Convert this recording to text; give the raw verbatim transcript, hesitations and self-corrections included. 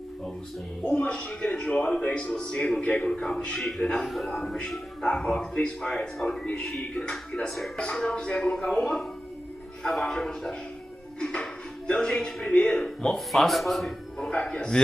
Ó o gostinho. Uma xícara de óleo, daí se você não quer colocar uma xícara, não coloque uma xícara, tá? Coloque três quartos, coloque meia xícara, que dá certo. Se não quiser colocar uma, abaixa a quantidade. Então, gente, primeiro, mó fácil. Vou colocar aqui.